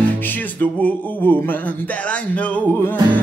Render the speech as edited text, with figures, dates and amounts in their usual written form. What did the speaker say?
She's the woman that I know.